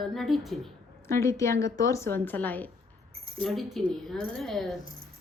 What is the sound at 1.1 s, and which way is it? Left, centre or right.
A woman's voice, centre.